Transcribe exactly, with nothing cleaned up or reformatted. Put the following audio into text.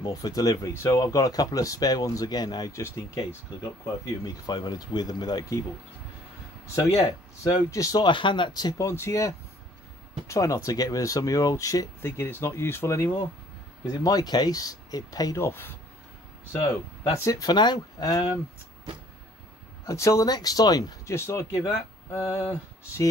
More for delivery. So I've got a couple of spare ones again now, just in case, because I've got quite a few Amiga five hundreds with and without keyboards. So yeah, so just thought I'd hand that tip on to you. Try not to get rid of some of your old shit, thinking it's not useful anymore, because in my case, it paid off. So that's it for now. Um, until the next time, just thought I'd give that. Uh, see you.